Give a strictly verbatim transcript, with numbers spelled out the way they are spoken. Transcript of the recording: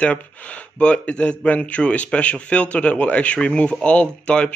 tap, but it went through a special filter that will actually remove all types.